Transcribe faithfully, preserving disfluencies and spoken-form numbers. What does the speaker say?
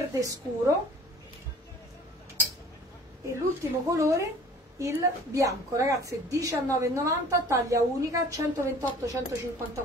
Verde scuro e l'ultimo colore il bianco. Ragazze, diciannove e novanta, taglia unica, centoventotto centocinquantaquattro.